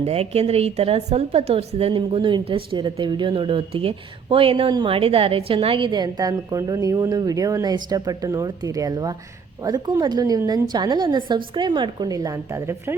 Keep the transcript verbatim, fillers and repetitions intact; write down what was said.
ಯಾಕೆಂದರೆ ಈ ಥರ ಸ್ವಲ್ಪ ತೋರಿಸಿದ್ರೆ ನಿಮಗೂ ಇಂಟ್ರೆಸ್ಟ್ ಇರುತ್ತೆ ವಿಡಿಯೋ ನೋಡೋ ಹೊತ್ತಿಗೆ. ಓ, ಏನೋ ಒಂದು ಮಾಡಿದ್ದಾರೆ, ಚೆನ್ನಾಗಿದೆ ಅಂತ ಅಂದ್ಕೊಂಡು ನೀವು ವಿಡಿಯೋವನ್ನು ಇಷ್ಟಪಟ್ಟು ನೋಡ್ತೀರಿ ಅಲ್ವಾ? ಅದಕ್ಕೂ ಮೊದಲು ನೀವು ನನ್ನ ಚಾನಲನ್ನು ಸಬ್ಸ್ಕ್ರೈಬ್ ಮಾಡ್ಕೊಂಡಿಲ್ಲ ಅಂತಾದರೆ ಫ್ರೆಂಡ್ಸ್.